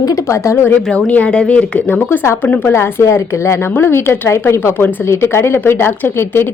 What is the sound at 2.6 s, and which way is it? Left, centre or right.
A woman's voice, left.